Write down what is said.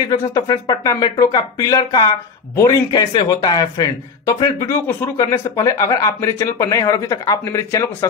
तो friends Patna metro का pillar का बोरिंग कैसे होता है फ्रेंड। तो फ्रेंड्स वीडियो को शुरू करने से पहले अगर आप मेरे चैनल पर नए हैं और अभी तक आपने मेरे चैनल को।